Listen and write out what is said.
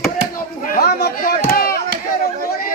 Vamos, Cuatá.